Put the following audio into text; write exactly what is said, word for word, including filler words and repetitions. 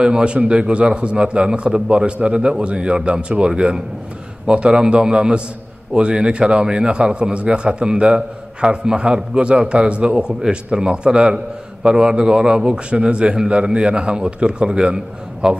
Doimo shunday go'zal xizmatlarni qilib borishlarida o'zing yordamchi bo'lgin. Muhtaram domlamiz o'zingni kalomingni xalqimizga xatmda harfma-harf go'zal tarzda o'qib eshittirmoqdalar. Parvardigoro, bu kishini zehnlarini yana ham o'tkir qilgin.